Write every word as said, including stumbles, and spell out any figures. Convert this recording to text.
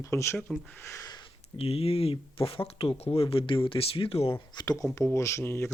Планшетом. І по факту, коли ви дивитесь відео в такому положенні, як